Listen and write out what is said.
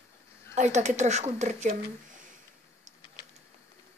A i taky trošku drtím.